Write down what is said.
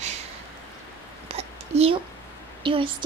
But you are still.